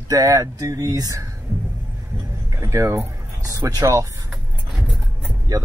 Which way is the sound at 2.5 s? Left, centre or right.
Right.